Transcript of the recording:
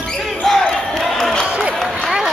Shit.